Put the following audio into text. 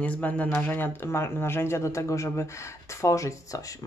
Niezbędne narzędzia do tego, żeby tworzyć coś.